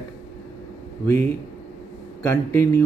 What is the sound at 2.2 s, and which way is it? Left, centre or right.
Speech, centre.